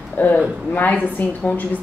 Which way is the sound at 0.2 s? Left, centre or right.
Left.